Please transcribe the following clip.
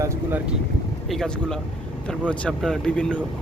গাছগুলো আর কি, এই গাছগুলা। তারপর হচ্ছে আপনার বিভিন্ন।